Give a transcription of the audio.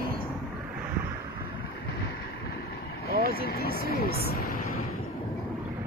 Oh, sind die süß.